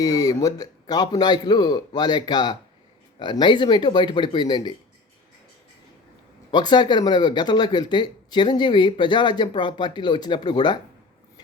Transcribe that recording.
కాపు నాయకులు వాళ్ళ యొక్క నైజం ఏంటో బయటపడిపోయిందండి. ఒకసారి కానీ మన గతంలోకి వెళ్తే చిరంజీవి ప్రజారాజ్యం పార్టీలో వచ్చినప్పుడు కూడా.